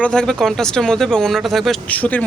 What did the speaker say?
থাকবে কন্ট্রাস্টের মধ্যে এবং ওড়নাটা থাকবে সুতির।